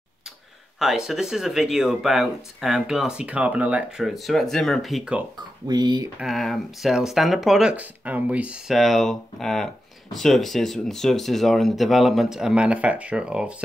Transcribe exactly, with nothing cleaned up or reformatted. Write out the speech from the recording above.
Hi, so this is a video about um, glassy carbon electrodes. So at Zimmer and Peacock, we um, sell standard products and we sell uh, services, and services are in the development and manufacture of